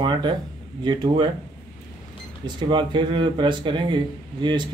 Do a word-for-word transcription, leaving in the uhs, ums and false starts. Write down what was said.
Point है, ये to है। इसके बाद फिर प्रेस करेंगे, ये इसकी।